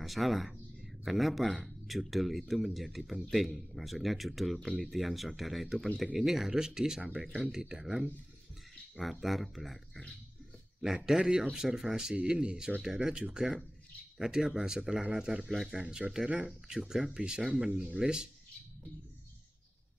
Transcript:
Masalah. Kenapa judul itu menjadi penting? Maksudnya judul penelitian saudara itu penting. Ini harus disampaikan di dalam latar belakang. Nah, dari observasi ini saudara juga tadi apa? Setelah latar belakang, saudara juga bisa menulis.